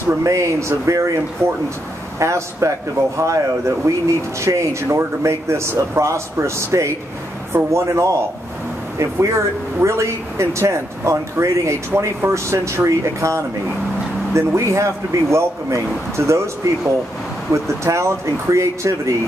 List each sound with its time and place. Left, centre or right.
0.2 s speech: right